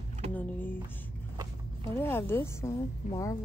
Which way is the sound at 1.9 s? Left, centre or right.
Centre.